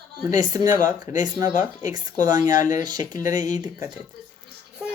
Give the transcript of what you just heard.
Resmine bak, resme bak. Eksik olan yerlere, şekillere iyi dikkat et.